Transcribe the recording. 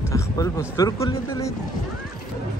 تا خپل په سترګو لیدلی دی.